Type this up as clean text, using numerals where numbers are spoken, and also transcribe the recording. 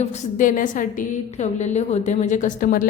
Gifts देण्यासाठी ठेवलेले होते, म्हणजे कस्टमरला.